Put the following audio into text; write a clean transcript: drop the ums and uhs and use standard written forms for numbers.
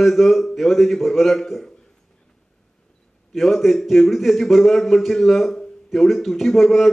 म्हणायचं, देवा त्याची भरभराट कर. जेव्हा जेवढी त्याची भरभराट म्हणशील ना, तेवढी तुझी भरभराट.